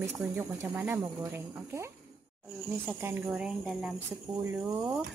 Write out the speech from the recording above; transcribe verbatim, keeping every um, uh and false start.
Miss tunjuk macam mana mau goreng, okey? Miss akan goreng dalam sepuluh.